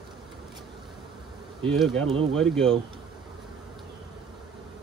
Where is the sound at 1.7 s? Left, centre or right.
Centre.